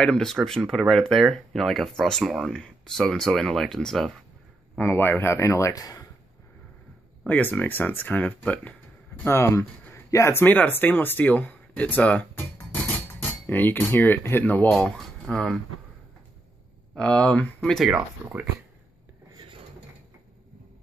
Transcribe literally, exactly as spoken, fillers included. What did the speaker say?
Item description, put it right up there. You know, like a Frostmourne, so-and-so intellect and stuff. I don't know why I would have intellect. I guess it makes sense, kind of, but, um, yeah, it's made out of stainless steel. It's, uh, you know, you can hear it hitting the wall. Um, um, let me take it off real quick.